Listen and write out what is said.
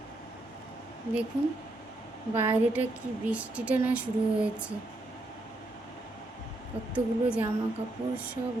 দেখুন বাইরেটা কি বৃষ্টিটা না শুরু হয়েছে, কতগুলো জামা কাপড় সব।